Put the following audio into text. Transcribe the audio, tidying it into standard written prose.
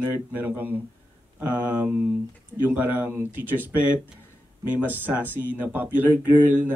Nerd, meron kang yung parang teacher's pet, may mas sassy na popular girl na.